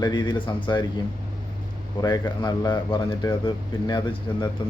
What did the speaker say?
രീതിയിൽ സംസാരിക്കും, കുറേ നല്ല പറഞ്ഞിട്ട് അത് പിന്നെ അത് ചെന്നെത്തുന്ന.